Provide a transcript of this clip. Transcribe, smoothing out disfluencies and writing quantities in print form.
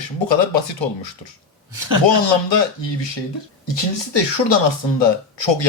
Bu kadar basit olmuştur. Bu anlamda iyi bir şeydir. İkincisi de şuradan aslında çok